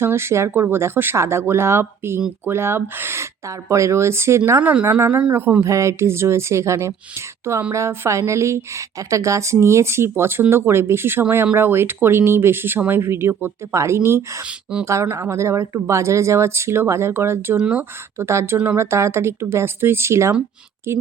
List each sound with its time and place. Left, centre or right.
0.0 s speech: right
3.7 s speech: right
4.6 s a woman's voice: right
5.6 s a woman's voice: right
17.6 s a woman's voice: right
18.2 s speech: right